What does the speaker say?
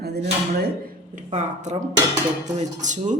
അതിന് നമ്മൾ ഒരു പാത്രം അടുപ്പത്ത് വെച്ചു.